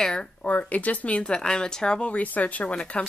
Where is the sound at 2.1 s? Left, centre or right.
Left.